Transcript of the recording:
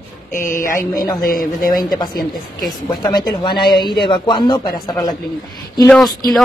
Hay menos de 20 pacientes que supuestamente los van a ir evacuando para cerrar la clínica. Y los